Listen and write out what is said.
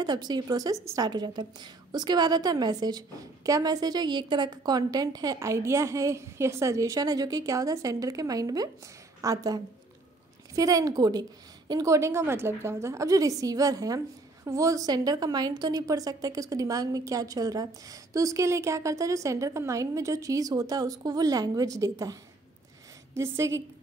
तब से ये प्रोसेस स्टार्ट हो जाता है। उसके बाद आता है मैसेज। क्या मैसेज है? ये एक तरह का कंटेंट है, आइडिया है या सजेशन है जो कि क्या होता है, सेंडर के माइंड में आता है। फिर है इनकोडिंग। इनकोडिंग का मतलब क्या होता है? अब जो रिसीवर है वो सेंडर का माइंड तो नहीं पढ़ सकता कि उसके दिमाग में क्या चल रहा है, तो उसके लिए क्या करता है, जो सेंडर का माइंड में जो चीज़ होता है उसको वो लैंग्वेज देता है, जिससे कि।